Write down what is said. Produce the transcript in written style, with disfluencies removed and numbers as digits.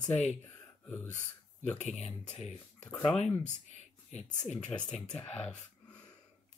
Who's looking into the crimes. It's interesting to have